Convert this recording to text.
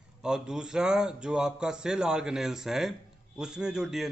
और दूसरा जो आपका सेल ऑर्गेनेल्स है उसमें जो